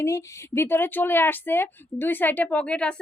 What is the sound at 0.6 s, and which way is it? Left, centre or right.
Speech, left.